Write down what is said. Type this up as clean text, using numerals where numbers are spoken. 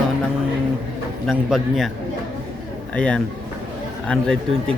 Ng bag niya. Ayan. 120.